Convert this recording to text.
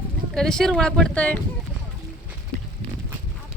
कधी शिरवळा पडतंय.